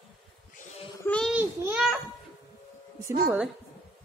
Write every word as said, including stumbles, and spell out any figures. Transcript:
Maybe here. Di sini boleh.